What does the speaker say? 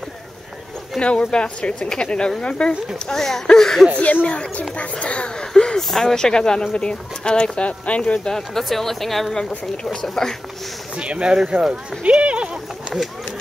No, we're bastards in Canada, remember? Oh yeah. Yes. The American bastard. I wish I got that on video. I like that. I enjoyed that. That's the only thing I remember from the tour so far. The Americans. Yeah!